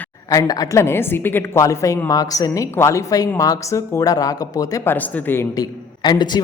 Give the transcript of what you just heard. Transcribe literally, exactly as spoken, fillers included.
And అట్లనే సిపిగెట్ qualifying marks ఎన్ని, qualifying marks కూడా రాకపోతే పరిస్థితి ఏంటి? అండ్.